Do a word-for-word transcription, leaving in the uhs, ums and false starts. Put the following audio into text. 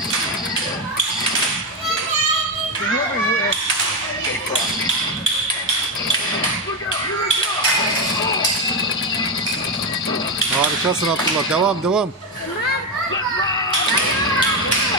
Harikasın Abdullah. Devam devam.